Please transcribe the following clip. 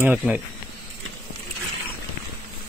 കിടക്കുന്നത്.